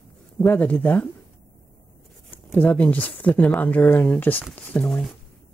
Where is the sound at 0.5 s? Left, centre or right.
Left.